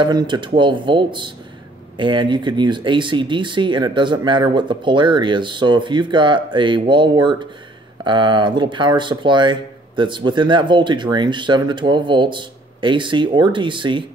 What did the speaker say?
7 to 12 volts, and you can use AC, DC, and it doesn't matter what the polarity is. So if you've got a Wallwart little power supply that's within that voltage range, 7 to 12 volts, AC or DC,